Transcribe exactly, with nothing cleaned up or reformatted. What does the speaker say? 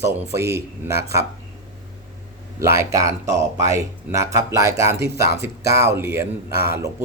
ส่งฟรีนะครับ รายการต่อไปนะครับ รายการที่ สามสิบเก้า เหรียญอ่าหลวงปู่